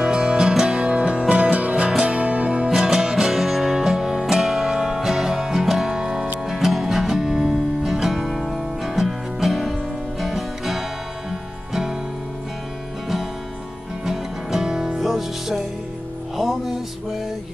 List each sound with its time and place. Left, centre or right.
0.0 s music: right
2.7 s music: centre
14.0 s music: centre